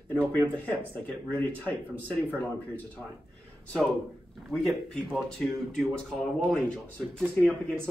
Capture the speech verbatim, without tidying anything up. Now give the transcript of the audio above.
And opening up the hips that get really tight from sitting for long periods of time. So we get people to do what's called a wall angel. So just getting up against the